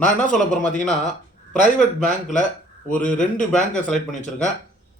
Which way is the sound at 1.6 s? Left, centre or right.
Left.